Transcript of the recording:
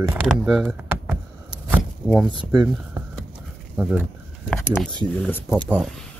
In there, one spin, and then you'll see it'll just pop out.